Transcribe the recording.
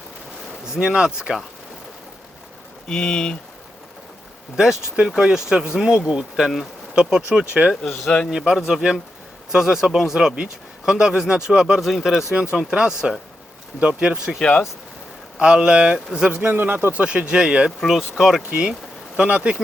Znienacka. I deszcz tylko jeszcze wzmógł to poczucie, że nie bardzo wiem, co ze sobą zrobić. Honda wyznaczyła bardzo interesującą trasę do pierwszych jazd, ale ze względu na to, co się dzieje, plus korki, to natychmiast